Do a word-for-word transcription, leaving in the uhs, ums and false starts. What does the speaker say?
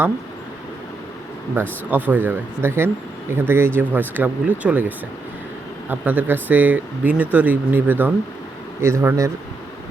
ব্যাস, অফ হয়ে যাবে। দেখেন, এখান থেকে এই যে ভয়েস ক্লাবগুলি চলে গেছে। আপনাদের কাছে বিনীত নিবেদন, এ ধরনের।